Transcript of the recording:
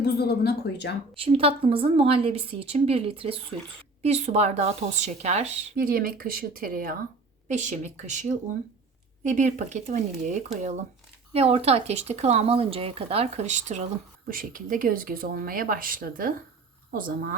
Buzdolabına koyacağım. Şimdi tatlımızın muhallebisi için 1 litre süt, 1 su bardağı toz şeker, 1 yemek kaşığı tereyağı, 5 yemek kaşığı un ve 1 paket vanilyayı koyalım. Ve orta ateşte kıvam alıncaya kadar karıştıralım. Bu şekilde göz göz olmaya başladı. O zaman